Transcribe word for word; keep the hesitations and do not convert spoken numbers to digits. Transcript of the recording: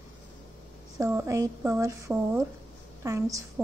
So eight power four times four.